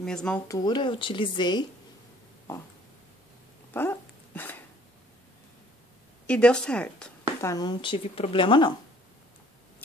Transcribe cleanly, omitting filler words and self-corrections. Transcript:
Mesma altura, eu utilizei, ó. Opa. E deu certo, tá? Não tive problema, não.